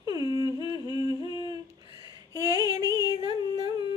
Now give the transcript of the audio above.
ഏനീതൊന്നും.